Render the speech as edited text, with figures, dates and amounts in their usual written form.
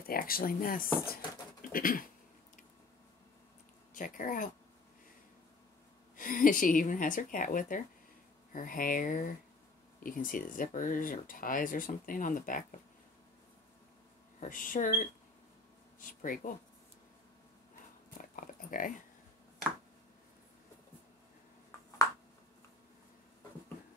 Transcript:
They actually nest. Check her out. She even has her cat with her. Her hair. You can see the zippers or ties or something on the back of her shirt. She's pretty cool. Do I pop it? Okay.